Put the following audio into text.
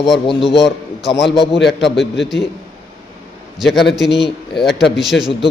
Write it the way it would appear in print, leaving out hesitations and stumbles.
আবার বন্ধুবর কামালবাবুর একটা বিবৃতি, যেখানে তিনি একটা বিশেষ উদ্যোগ।